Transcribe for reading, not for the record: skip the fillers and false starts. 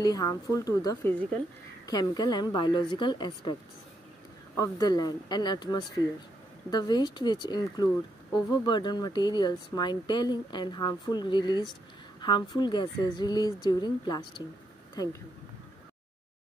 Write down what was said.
Harmful to the physical, chemical and biological aspects of the land and atmosphere. The waste, which include overburden materials, mine tailing and harmful gases released during blasting. Thank you.